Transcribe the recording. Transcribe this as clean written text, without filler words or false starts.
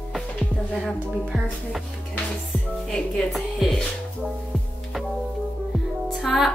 Doesn't have to be perfect because it gets hit. Top.